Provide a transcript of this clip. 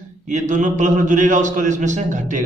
ये दोनों प्लस में जुड़ेगा, उसके बाद इसमें से घटेगा।